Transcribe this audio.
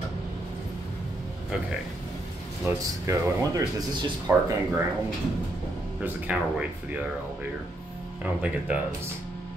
Okay, let's go. I wonder, does this just park on ground? There's a counterweight for the other elevator. I don't think it does.